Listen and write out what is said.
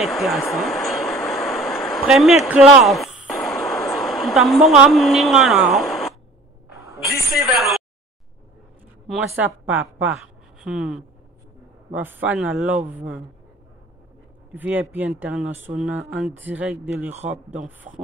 Classe, hein? Première classe. Ntambongo moninga na. Glissez vers le Mwasa papa. Bafana love. VIP international en direct de l'Europe, dans France.